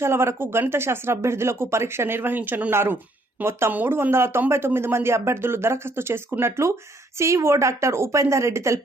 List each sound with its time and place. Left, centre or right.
0.0 s speech: right
3.9 s speech: right